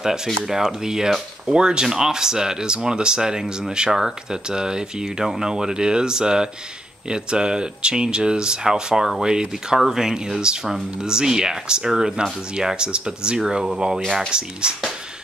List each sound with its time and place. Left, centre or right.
0.0 s speech: centre